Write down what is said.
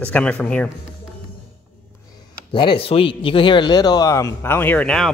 It's coming from here. That is sweet. You can hear a little, I don't hear it now,